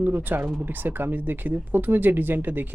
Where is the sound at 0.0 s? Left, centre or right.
Right.